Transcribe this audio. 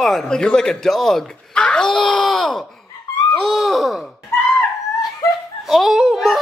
You're like a dog. Oh! Oh! Oh my!